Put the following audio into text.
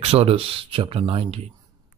Exodus chapter 19.